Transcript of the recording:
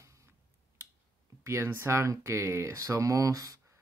Piensan que somos.